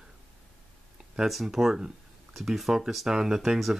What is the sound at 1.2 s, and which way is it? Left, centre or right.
Speech, centre.